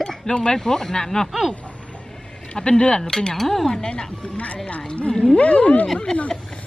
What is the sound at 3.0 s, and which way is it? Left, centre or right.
Speech, centre.